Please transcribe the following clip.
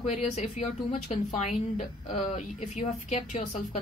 Aquarius, if you are too much confined, if you have kept yourself